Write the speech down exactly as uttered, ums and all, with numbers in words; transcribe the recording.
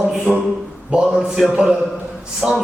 Samsun bağlantısı yaparak Samsun.